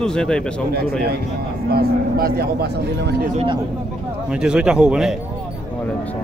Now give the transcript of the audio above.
200 aí, pessoal, um touro aí, ó. Base de arrobação dele é umas 18 arroba. Umas 18 arroba, né? É. Olha, pessoal.